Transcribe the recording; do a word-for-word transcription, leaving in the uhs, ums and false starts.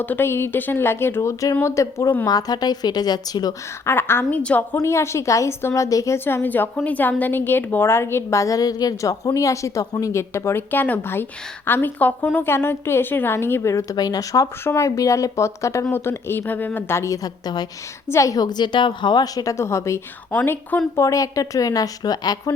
কতটা ইরিটেশন লাগে, রোদ্রের মধ্যে পুরো মাথাটাই ফেটে যাচ্ছিলো। আর আমি যখনই আসি গাইস, তোমরা দেখেছো, আমি যখনই জামদানি গেট, বড়ার গেট, বাজারের গেট যখনই আসি তখনই গেটটা পড়ে। কেন ভাই, আমি কখনো কেন একটু এসে রানিংয়ে বেরোতে পারি না? সব সময় বিড়ালে পথ কাটার মতন এইভাবে আমার দাঁড়িয়ে থাকতে হয়। যাই হোক, যেটা হওয়া সেটা তো হবেই। অনেকক্ষণ পরে একটা ট্রেন আসলো। এখন।